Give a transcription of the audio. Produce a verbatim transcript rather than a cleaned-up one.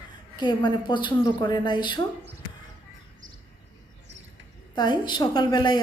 কে মানে পছন্দ করে না এসব। তাই সকালবেলায়।